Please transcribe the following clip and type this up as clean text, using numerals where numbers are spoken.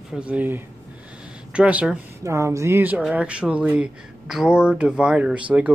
For the dresser, these are actually drawer dividers, so they go